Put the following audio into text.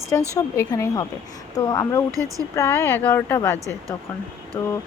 Tons সব এখানেই হবে। তো আমরা উঠেছি প্রায় 11টা বাজে তখন। তো।